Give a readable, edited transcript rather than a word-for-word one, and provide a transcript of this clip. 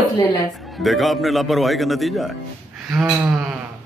देखा आपने लापरवाही का नतीजा है। हाँ।